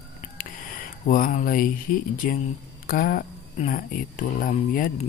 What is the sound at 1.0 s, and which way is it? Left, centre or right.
Speech, left.